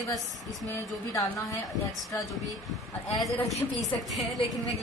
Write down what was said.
बस इसमें जो भी डालना है एक्स्ट्रा जो भी, और ऐसे करके पी सकते हैं, लेकिन मैं।